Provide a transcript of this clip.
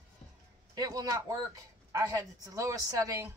It will not work. I had the lowest setting.